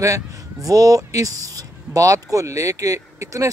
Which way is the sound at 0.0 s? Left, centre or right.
Right.